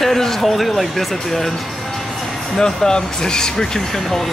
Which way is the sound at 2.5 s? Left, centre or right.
Centre.